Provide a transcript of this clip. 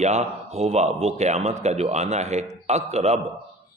या होवा, वो क़यामत का जो आना है, अकरब।